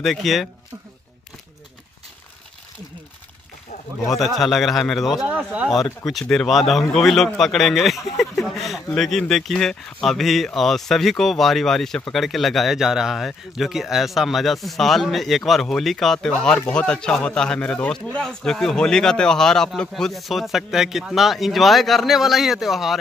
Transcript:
देखिए बहुत अच्छा लग रहा है मेरे दोस्त, और कुछ देर बाद हमको भी लोग पकड़ेंगे। लेकिन देखिए अभी सभी को बारी बारी से पकड़ के लगाया जा रहा है, जो कि ऐसा मज़ा साल में एक बार होली का त्यौहार बहुत अच्छा होता है मेरे दोस्त, जो कि होली का त्यौहार आप लोग खुद सोच सकते हैं कितना इंजॉय करने वाला ही है त्यौहार।